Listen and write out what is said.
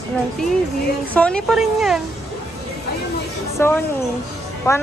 Ng TV. Sony pa rin yan. Sony.